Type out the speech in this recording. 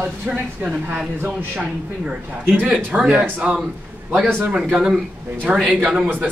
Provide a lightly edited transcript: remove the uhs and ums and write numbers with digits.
Turn X Gundam had his own shining finger attack. He did. Turn X, like I said, when Turn A Gundam was the